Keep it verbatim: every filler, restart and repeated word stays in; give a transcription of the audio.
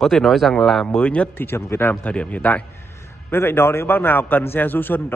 Có thể nói rằng là mới nhất thị trường Việt Nam thời điểm hiện tại. Bên cạnh đó, nếu bác nào cần xe du xuân.